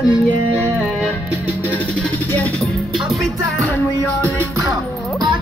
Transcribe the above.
Yeah. Happy time when we all link up.